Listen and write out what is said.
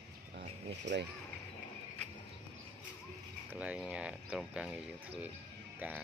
បាទនេះកន្លែងក្រុមការងារយើងធ្វើការ។